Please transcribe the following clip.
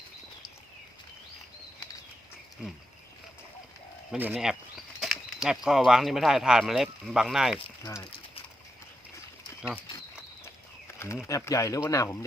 มันอยู่ในแอป แอปก็วางนี่ไม่ได้ ถ่านมันเล็บ มันบังหน้า ใช่ เนาะ แอปใหญ่หรือว่าหน้าผม